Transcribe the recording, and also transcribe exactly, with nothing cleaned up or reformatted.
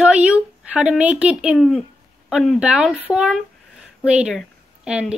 Tell you how to make it in unbound form later. And